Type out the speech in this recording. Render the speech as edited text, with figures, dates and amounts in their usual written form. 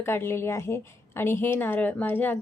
काढलेली आहे आणि हे नारळ माझ्या.